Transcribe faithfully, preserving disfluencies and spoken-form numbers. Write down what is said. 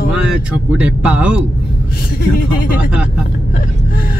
Cho cú để bảo.